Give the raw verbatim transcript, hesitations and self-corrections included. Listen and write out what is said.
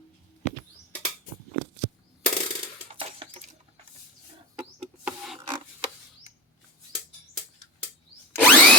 (no speech)